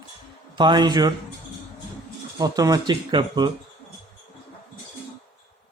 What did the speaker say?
Panjur, otomatik kapı.